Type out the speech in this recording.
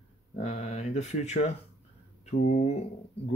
in the future to go.